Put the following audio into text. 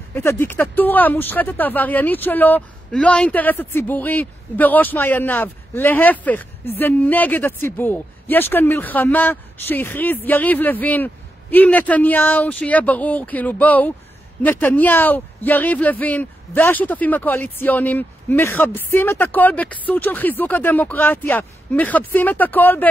את הדיקטטורה המושחתת העבריינית שלו, לא האינטרס הציבורי בראש מעייניו. להפך, זה נגד הציבור. יש כאן מלחמה שהכריז יריב לוין עם נתניהו, שיהיה ברור, כאילו בואו, נתניהו, יריב לוין והשותפים הקואליציוניים מכבסים את הכל בכסות של חיזוק הדמוקרטיה, מכבסים את הכל.